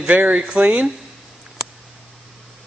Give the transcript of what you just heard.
Very clean.